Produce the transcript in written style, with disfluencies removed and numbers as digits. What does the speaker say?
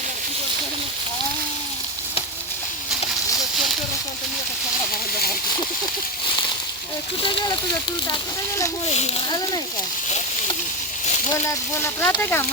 कुठं गेलं तुझं तुलता? कुठं गेलं मुळे घेऊन आलं नाही का? बोलत बोलत राहते का?